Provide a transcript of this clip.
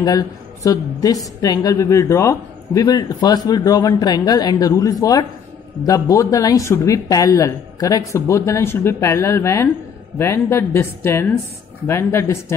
So this triangle we will draw. We will first will draw one triangle, and the rule is what? The both the lines should be parallel, correct? So both the lines should be parallel when the distance